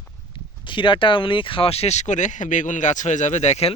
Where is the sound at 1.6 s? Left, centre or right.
Left.